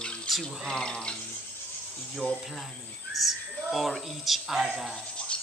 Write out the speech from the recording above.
To harm your planet or each other.